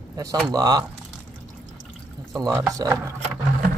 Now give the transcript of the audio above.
That's a lot. That's a lot of sediment.